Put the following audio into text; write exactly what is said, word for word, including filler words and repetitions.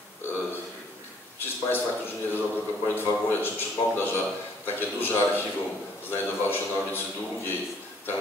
Ci z Państwa, którzy nie wiedzą, tylko poinformuję, czy przypomnę, że takie duże archiwum znajdowało się na ulicy Długiej, tam